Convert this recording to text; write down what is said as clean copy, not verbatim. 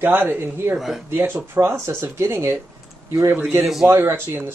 Got it in here, but the actual process of getting it, you were able to get it while you were actually in the